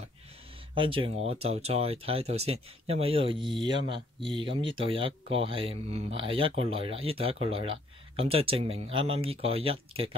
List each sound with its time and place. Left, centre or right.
0.7 s speech: centre